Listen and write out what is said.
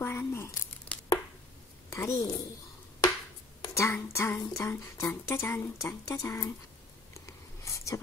알았네. 다리. 짠, 짠, 짠, 짠, 짜잔, 짠, 짜잔.